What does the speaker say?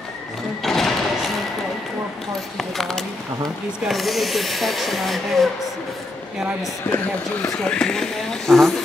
Strengthening four parts of your body. He's got a really good section on backs, and I was going to have Julie start doing that.